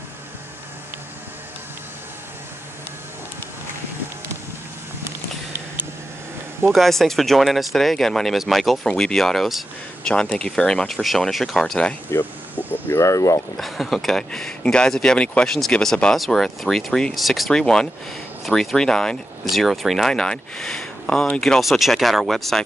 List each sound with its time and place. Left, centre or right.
6.7 s speech: centre
10.0 s speech: centre
12.1 s speech: left
13.6 s speech: centre